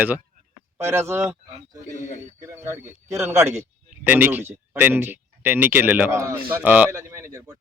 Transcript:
पैऱ्याचं किरण गाडगे. त्यांनी पंचवडीचे, त्यांनी केलेलं. हा.